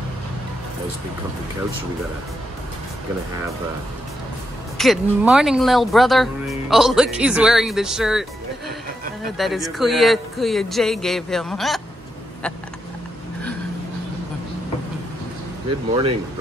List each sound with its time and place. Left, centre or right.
4.7 s speech: centre
15.9 s speech: centre